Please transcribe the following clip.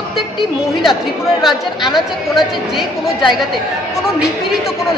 প্রত্যেকটি মহিলা ত্রিপুরা রাজ্যের আনাচে কোনাচে যে কোনো জায়গাতে কোনো নিপীড়িত কোনো।